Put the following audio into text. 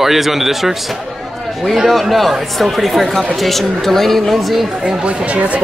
Are you guys going to districts? We don't know. It's still pretty fair competition. Delaney and Lindsay and Blake and Chance.